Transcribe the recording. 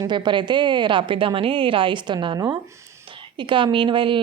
Paper అయితే రాపిద్దామని రాయిస్తున్నాను. ఇక mean while.